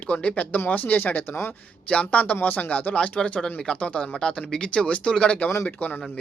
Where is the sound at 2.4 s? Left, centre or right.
Left.